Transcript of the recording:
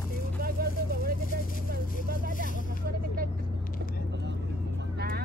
Na.